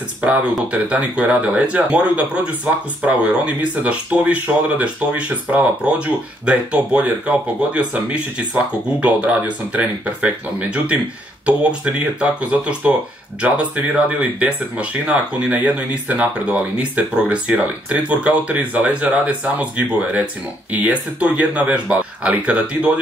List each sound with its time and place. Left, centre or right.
0.2 s speech: centre